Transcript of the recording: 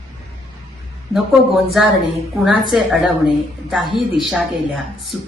नको गोंजारणे, कुणाचे अडवणे, दाही दिशा गेल्या.